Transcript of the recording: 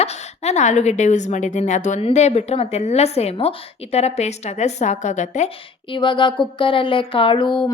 ನಾನು ಆಲೂಗೆಡ್ಡೆ ಯೂಸ್ ಮಾಡಿದ್ದೀನಿ. ಅದೊಂದೇ ಬಿಟ್ಟರೆ ಮತ್ತೆಲ್ಲ ಸೇಮು. ಈ ಥರ ಪೇಸ್ಟ್ ಆದರೆ ಸಾಕಾಗತ್ತೆ. ಇವಾಗ ಕುಕ್ಕರಲ್ಲೇ ಕಾಳು.